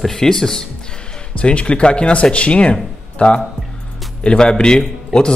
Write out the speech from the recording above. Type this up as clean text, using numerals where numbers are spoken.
Superfícies. Se a gente clicar aqui na setinha, tá? Ele vai abrir outras.